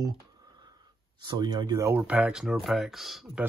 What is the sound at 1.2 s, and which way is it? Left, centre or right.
Speech, right.